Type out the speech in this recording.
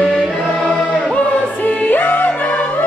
Hosiana.